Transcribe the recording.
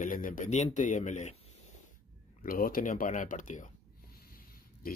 Del Independiente y Emelec. Los dos tenían para ganar el partido. Y